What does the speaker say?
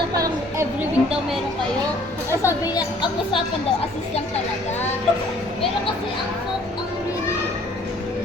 Parang every week daw meron kayo. Ay, sabi niya, ang usapan daw, assist lang talaga. Pero kasi ang really.